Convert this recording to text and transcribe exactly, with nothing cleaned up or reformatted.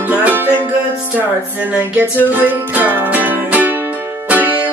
Nothing good starts in a getaway car. We